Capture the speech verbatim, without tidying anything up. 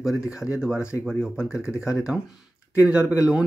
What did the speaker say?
बार दिखा दिया, दोबारा से एक बार ओपन करके दिखा देता हूँ। तीन हज़ार रुपये का लोन।